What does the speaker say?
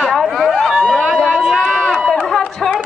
याद है जब उसने तुम्हें तन्हा छोड़।